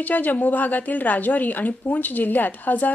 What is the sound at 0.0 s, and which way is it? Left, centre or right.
A woman's voice, left.